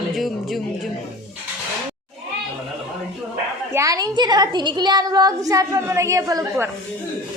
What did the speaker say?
Zoom zoom zoom. ಯಾನ್ ಇಂಚಿನ ಬತ್ತಿ ನಿಕುಲು ಯಾನ್ ವ್ಲಾಗ್ ಸ್ಟಾರ್ಟ್ ಮಾಡ್ಮನಾಗೆ ಬಲುಪುವರ್.